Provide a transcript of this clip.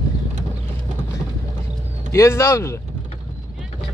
Jest dobrze.